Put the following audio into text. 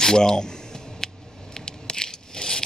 Well.